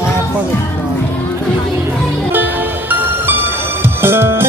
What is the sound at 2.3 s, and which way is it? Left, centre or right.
Music, right.